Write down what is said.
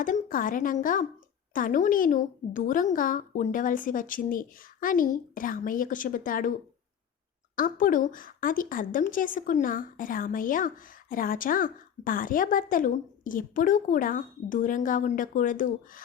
కారణంగా తను నేను దూరంగా ఉండవలసి వచ్చింది అని రామయ్యకు చెబుతాడు. అప్పుడు అది అర్థం చేసుకున్న రామయ్య, రాజా, భార్యాభర్తలు ఎప్పుడూ కూడా దూరంగా ఉండకూడదు.